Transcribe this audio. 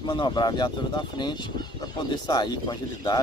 Manobrar a viatura da frente para poder sair com agilidade.